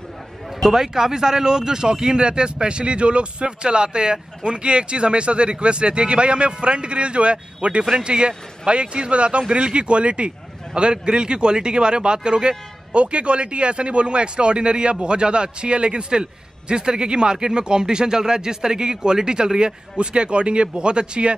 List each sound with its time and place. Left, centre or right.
0.7 s a man's voice: centre; by 21.4 s right